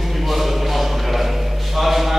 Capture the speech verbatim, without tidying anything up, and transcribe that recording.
Mora da možemo da radimo.